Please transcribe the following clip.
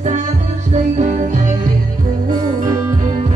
Giáng sinh ngày cũ.